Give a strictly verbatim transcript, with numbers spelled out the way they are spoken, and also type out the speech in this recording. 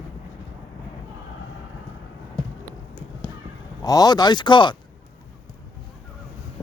아, nice cut.